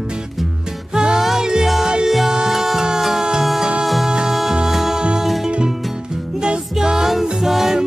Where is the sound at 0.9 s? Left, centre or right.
Right.